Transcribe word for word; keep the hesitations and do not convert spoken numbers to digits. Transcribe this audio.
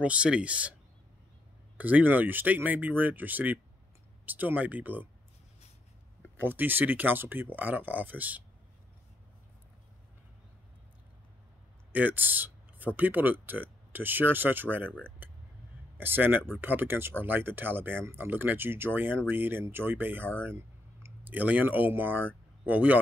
Cities. Because even though your state may be red, your city still might be blue. Vote these city council people out of office. It's for people to, to, to share such rhetoric and saying that Republicans are like the Taliban. I'm looking at you, Joy-Ann Reid and Joy Behar and Ilhan Omar. Well, we all